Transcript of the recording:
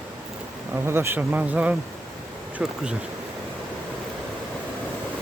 Arkadaşlar manzaram çok güzel.